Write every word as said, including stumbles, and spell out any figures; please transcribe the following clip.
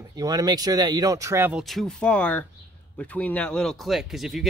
You wanna make sure that you don't travel too far between that little click, 'cause if you get